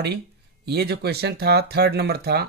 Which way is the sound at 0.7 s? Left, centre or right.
Right.